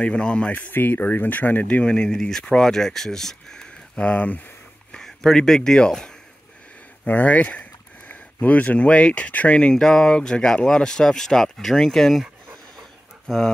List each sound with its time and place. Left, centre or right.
0.0 s speech: centre
0.5 s speech: left; by 3.7 s centre
3.9 s speech: left
4.9 s speech: centre
7.1 s speech: left; by 12.2 s centre
13.3 s speech: centre